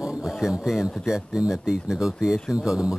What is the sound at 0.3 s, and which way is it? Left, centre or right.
Speech, centre.